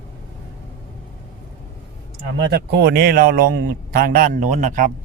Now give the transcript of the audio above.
เมื่อสักครู่นี้เราลงทางด้านนู้นนะครับ